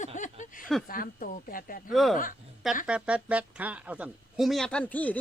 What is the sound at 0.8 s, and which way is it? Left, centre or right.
Speech, left.